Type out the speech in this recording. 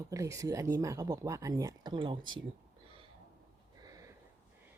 ก็เลยซื้ออันนี้มาเขาบอกว่าอันเนี้ยต้องลองชิม